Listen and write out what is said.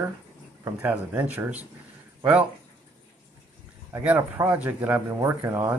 From Taz Adventures. Well, I got a project that I've been working on.